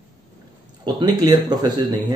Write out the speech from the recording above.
उतनी clear prophecies नहीं है।